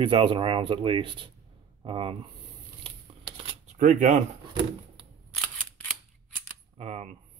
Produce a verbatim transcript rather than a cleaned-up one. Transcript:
two thousand rounds at least. Um, it's a great gun. Um,